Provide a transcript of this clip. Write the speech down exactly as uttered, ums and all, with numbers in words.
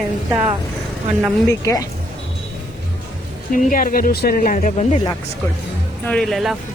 ಅಂತ ಒಂದು ನಂಬಿಕೆ. ನಿಮ್ಗೆ ಯಾರಿಗಾರು ಹುಷಾರಿಲ್ಲ ಅಂದರೆ ಬಂದು ಇಲ್ಲಿ ಹಾಕ್ಸ್ಕೊಳ್ಳಿ. ನೋಡಿ, ಇಲ್ಲೆಲ್ಲ.